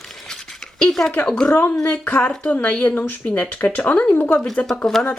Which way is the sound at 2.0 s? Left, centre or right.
Left.